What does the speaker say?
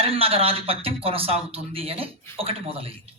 కరీంనగర్ ఆధిపత్యం కొనసాగుతుంది అని ఒకటి మొదలయ్యింది.